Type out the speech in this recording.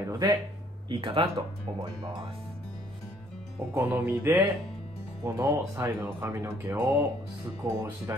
のでいいかなと思います。お好みでここのサイドの髪の毛を少しだ